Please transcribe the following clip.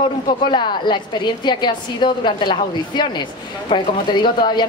Un poco la experiencia que ha sido durante las audiciones, porque como te digo, todavía